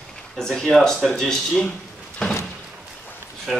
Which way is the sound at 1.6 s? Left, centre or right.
Centre.